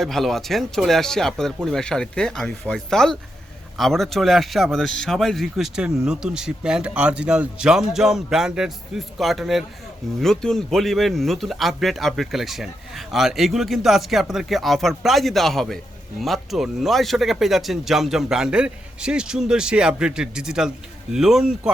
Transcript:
ভালো আছেন। চলে আসছে আপনাদের পূর্ণিমার শাড়িতে, আমি ফয়সাল। আবারও চলে আসছে আপনাদের সবাই রিকোয়েস্টের নতুন শিপমেন্ট, অরিজিনাল জমজম ব্র্যান্ডেড সুইস কটনের নতুন ভলিউমের নতুন আপডেট কালেকশন। আর এগুলো কিন্তু আজকে আপনাদেরকে অফার প্রাইজে দেওয়া হবে, মাত্র 900 টাকা পেয়ে যাচ্ছেন জমজম ব্র্যান্ডের সেই সুন্দর সেই updated digital loan.